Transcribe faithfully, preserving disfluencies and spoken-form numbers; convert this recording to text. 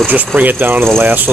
Just bring it down to the last